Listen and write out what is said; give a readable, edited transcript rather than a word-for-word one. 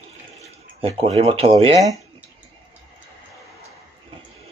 Escurrimos todo bien.